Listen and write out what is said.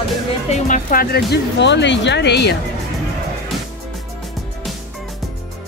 Também tem uma quadra de vôlei de areia.